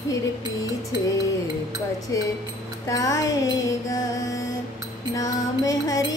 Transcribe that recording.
फिर पीछे पछताएगा। नाम हरि।